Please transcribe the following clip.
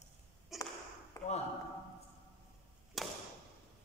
One.